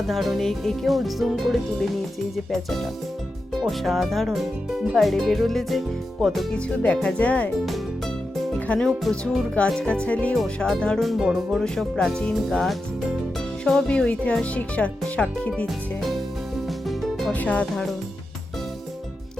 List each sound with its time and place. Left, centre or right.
0.1 s speech: centre
6.7 s speech: centre
7.2 s speech: left
8.5 s music: left
9.1 s speech: centre
9.6 s speech: centre
11.0 s speech: centre
11.6 s speech: centre
13.8 s speech: centre
15.6 s speech: centre
16.9 s music: centre
17.3 s speech: left